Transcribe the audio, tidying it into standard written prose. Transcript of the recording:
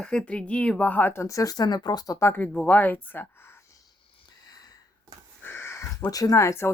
Хитрі дії багато. Це ж все не просто так відбувається. Починається.